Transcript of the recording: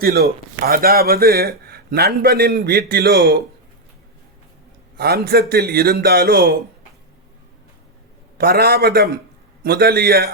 அதாவது நண்பனின் வீட்டிலோ அம்சத்தில் இருந்தாலோ பராவதம் முதலிய